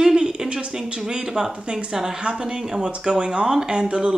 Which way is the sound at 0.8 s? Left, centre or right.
Right.